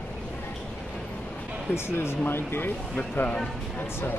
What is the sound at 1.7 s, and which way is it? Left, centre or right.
Speech, left.